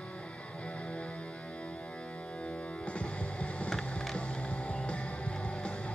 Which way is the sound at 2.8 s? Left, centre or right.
Centre.